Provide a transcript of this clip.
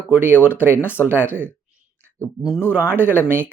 கூடிய ஒருத்தர் என்ன சொல்றாரு, 300 ஆடுகளை.